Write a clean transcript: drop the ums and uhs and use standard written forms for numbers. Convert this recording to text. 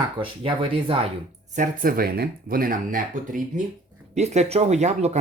Також я вирізаю серцевини, вони нам не потрібні. Після чого яблука